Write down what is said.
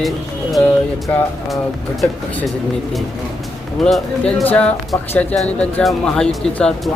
एका घटक पक्षाचे नेते आहेत. त्यामुळं त्यांच्या पक्षाच्या आणि त्यांच्या महायुतीचा तो.